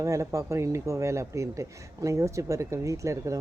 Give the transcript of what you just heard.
வேலை பார்க்குறோம், இன்றைக்கும் வேலை அப்படின்ட்டு. ஆனால் யோசிச்சு பாருங்க, வீட்டில் இருக்கிற.